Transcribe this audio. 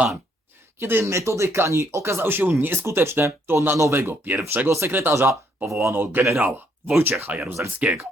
Kiedy metody Kani okazały się nieskuteczne, to na nowego pierwszego sekretarza powołano generała Wojciecha Jaruzelskiego.